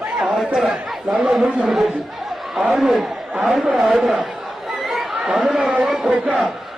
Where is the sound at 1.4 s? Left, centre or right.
Right.